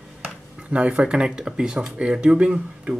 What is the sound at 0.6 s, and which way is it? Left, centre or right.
Speech, right.